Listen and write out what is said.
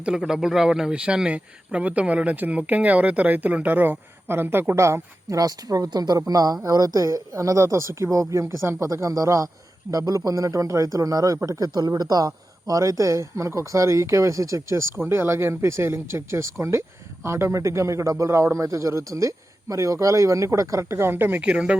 రైతులకు డబ్బులు రావనే విషయాన్ని ప్రభుత్వం వెల్లడించింది. ముఖ్యంగా ఎవరైతే రైతులు ఉంటారో వారంతా కూడా రాష్ట్ర ప్రభుత్వం తరపున ఎవరైతే అన్నదాత సుఖీభవ పిఎం కిసాన్ పథకం ద్వారా డబ్బులు పొందినటువంటి రైతులు ఉన్నారో ఇప్పటికే తొలి విడత వారైతే మనకు ఒకసారి ఈకేవైసీ చెక్ చేసుకోండి, అలాగే NPCI link check చేసుకోండి. ఆటోమేటిక్గా మీకు డబ్బులు రావడం అయితే జరుగుతుంది. మరి ఒకవేళ ఇవన్నీ కూడా కరెక్ట్గా ఉంటే మీకు ఈ రెండో